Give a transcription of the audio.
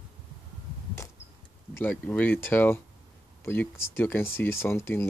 Like really tell, but you still can see something.